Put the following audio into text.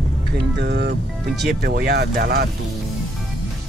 Când începe o ia de-a latul.